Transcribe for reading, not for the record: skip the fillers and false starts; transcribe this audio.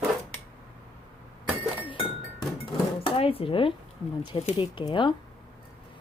사이즈를 한번 재드릴게요.